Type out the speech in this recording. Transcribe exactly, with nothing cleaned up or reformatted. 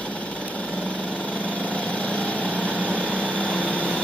(no speech)